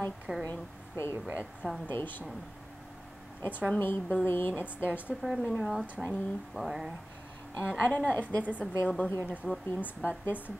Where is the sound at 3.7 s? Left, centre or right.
Left.